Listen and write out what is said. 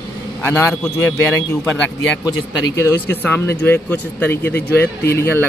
अनार को जो है बैरिंग के ऊपर रख दिया है कुछ इस तरीके से। इसके सामने जो है कुछ इस तरीके से जो है तीलियां।